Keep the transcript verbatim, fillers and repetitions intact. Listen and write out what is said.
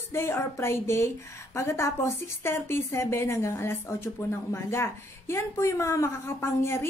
Tuesday or Friday, pagkatapos six thirty-seven hanggang alas otso po ng umaga. Yan po yung mga makakapangyarihan.